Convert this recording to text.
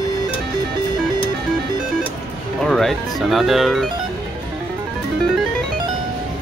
Alright, another.